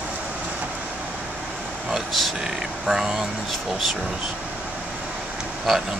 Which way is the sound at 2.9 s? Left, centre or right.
Centre.